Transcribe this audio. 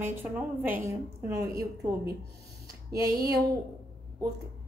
Eu não venho no YouTube. E aí eu.